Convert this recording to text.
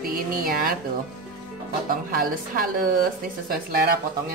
Ini ya tuh, potong halus-halus nih sesuai selera potongnya.